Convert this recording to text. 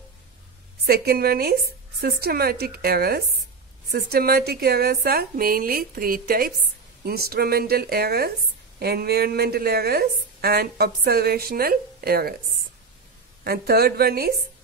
Second one is systematic errors. Systematic errors are mainly three types: instrumental errors, environmental errors and observational errors. And third one is